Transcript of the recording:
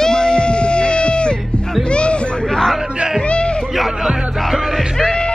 Holiday. Y'all know what time it is.